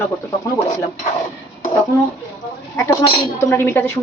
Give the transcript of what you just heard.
করতো, তখনও বলেছিলাম। তখনও একটা সময় কি তোমরা রিমির কাছে।